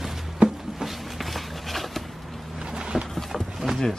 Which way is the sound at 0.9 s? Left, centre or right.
Centre.